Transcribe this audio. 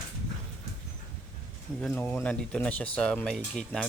Yun oh, nandito na siya sa may gate namin.